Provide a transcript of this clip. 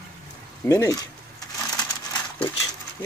Mini, which,